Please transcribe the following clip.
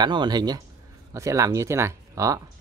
Gắn vào màn hình ấy, nó sẽ làm như thế này. Đó.